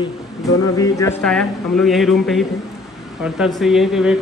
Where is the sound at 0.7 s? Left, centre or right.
Centre.